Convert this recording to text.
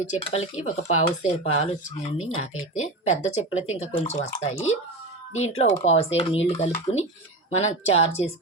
చిప్పలకి ఒక పావు సేరు పాలు వచ్చినాయండి నాకైతే. పెద్ద చిప్పలైతే ఇంకా కొంచెం వస్తాయి. దీంట్లో ఒక పావు సేరు నీళ్లు కలుపుకుని మనం చారు.